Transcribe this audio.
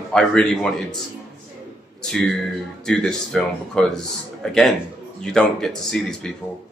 I really wanted to do this film because, again, you don't get to see these people.